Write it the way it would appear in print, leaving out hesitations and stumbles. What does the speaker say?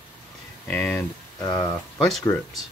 And vice grips.